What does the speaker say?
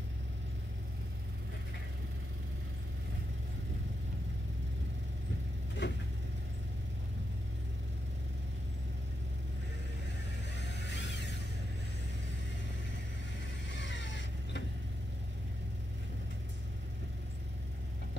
(no speech)